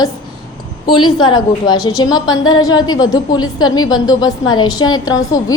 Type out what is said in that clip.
Police દ્વારા ગોઠવાશે, જેમાં 15,000થી વધુ પોલીસકર્મી બંદોબસ્તમાં રહેશે અને 320.